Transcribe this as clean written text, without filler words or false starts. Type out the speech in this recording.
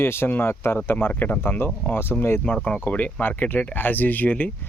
ಆಗ್ತಾ ಇರುತ್ತೆ ಮಾರ್ಕೆಟ್ ಅಂತಂದು ಸುಮ್ಮನೆ ಇದು ಮಾಡ್ಕೊಂಡು ಹೋಗ್ಬೇಡಿ. Market rate as usually.